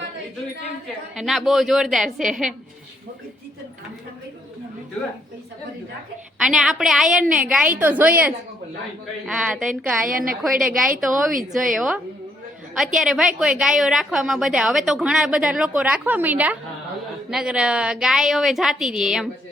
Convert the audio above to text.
ના, બહુ જોરદાર છે. અને આપણે આયરને ગાય તો જોઈએ જ. હા, તો કે આયરને ખોયડે ગાય તો હોવી જ જોઈએ હો. અત્યારે ભાઈ કોઈ ગાયો રાખવામાં બધા, હવે તો ઘણા બધા લોકો રાખવા માંડ્યા, નકર ગાય હવે જાતી રહી એમ.